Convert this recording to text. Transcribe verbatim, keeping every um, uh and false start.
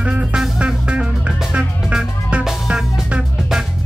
(no speech)